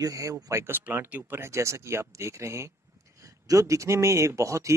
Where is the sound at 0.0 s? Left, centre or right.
Right.